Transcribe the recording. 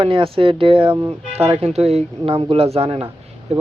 আছে তারা কিন্তু এই নামগুলো জানে না। এবং।